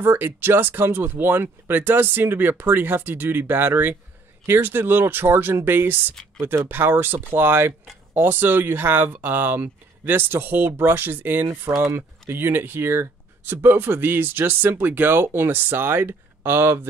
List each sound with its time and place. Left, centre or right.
0.0 s speech: right
11.7 s speech: right
12.3 s speech: right